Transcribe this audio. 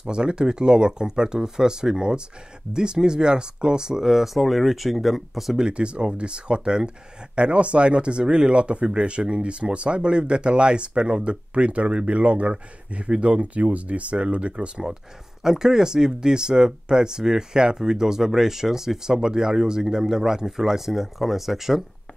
Was a little bit lower compared to the first three modes. This means we are slowly reaching the possibilities of this hotend, and also I noticed a really lot of vibration in this mode, so I believe that the lifespan of the printer will be longer if we don't use this ludicrous mode. I'm curious if these pads will help with those vibrations. If somebody are using them, then write me a few lines in the comment section.